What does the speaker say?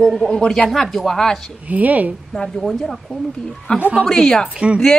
Ngo rya ntabyo wahashye. Ntabyo wongera kumbwira. Ahubwo buriya.